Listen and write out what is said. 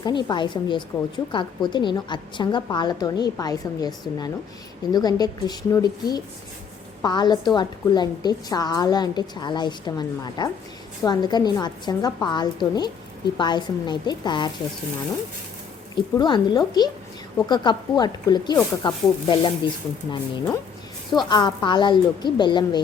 కానీ ఈ పాయసం చేసుకోవచ్చు. కాకపోతే నేను అచ్చంగా పాలతోనే ఈ పాయసం చేస్తున్నాను. ఎందుకంటే కృష్ణుడికి పాలతో అటుకులు అంటే చాలా అంటే చాలా ఇష్టం అన్నమాట. సో అందుకని నేను అచ్చంగా పాలతోనే ఈ పాయసం అయితే తయారు చేస్తున్నాను. ఇప్పుడు అందులోకి ఒక కప్పు అటుకులకి ఒక కప్పు బెల్లం తీసుకుంటున్నాను నేను. సో ఆ పాలల్లోకి బెల్లం.